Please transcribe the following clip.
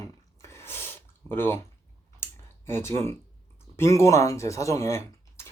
그래서 네, 지금 빈곤한 제 사정에.